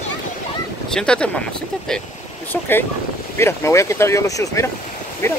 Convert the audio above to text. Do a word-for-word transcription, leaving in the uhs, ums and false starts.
Siéntate, mamá, siéntate. It's okay. Mira, me voy a quitar yo los shoes, mira. Mira.